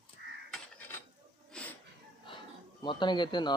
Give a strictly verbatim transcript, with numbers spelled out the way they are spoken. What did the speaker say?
మొత్తానికి అయితే.